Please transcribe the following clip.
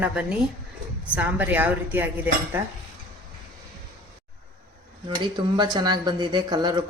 ಬನ್ನಿ ಸಾಂಬಾರು ಯಾವ ರೀತಿ ಆಗಿದೆ ಅಂತ ನೋಡಿ. ತುಂಬ ಚೆನ್ನಾಗಿ ಬಂದಿದೆ ಕಲರು.